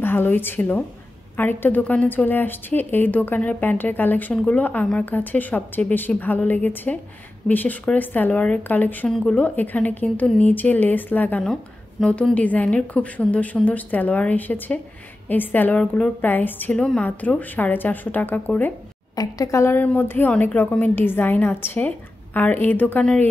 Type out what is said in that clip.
ভালোই ছিল। আরেকটা দোকানে চলে আসছি। এই দোকানের প্যান্টের কালেকশনগুলো আমার কাছে সবচেয়ে বেশি ভালো লেগেছে, বিশেষ করে সালোয়ারের কালেকশনগুলো। এখানে কিন্তু নিচে লেস লাগানো নতুন ডিজাইনের খুব সুন্দর সুন্দর সালোয়ার এসেছে। এই সালোয়ারগুলোর প্রাইস ছিল মাত্র 450 টাকা করে। একটা কালারের মধ্যে অনেক রকমের ডিজাইন আছে। আর এই দোকানের